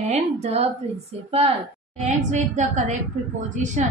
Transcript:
And the principal. Blanks with the correct preposition.